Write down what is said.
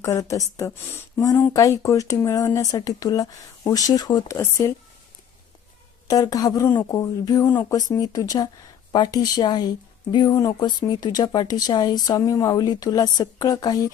करत असतं. म्हणून काही गोष्टी मिळवण्यासाठी तुला उशीर होत असेल तर घाबरू नको, भिवू नकोस, मी तुझ्या पाठीशी आहे. भिवू नकोस, मी तुझ्या पाठीशी आहे. स्वामी माऊली तुला सगळं काही.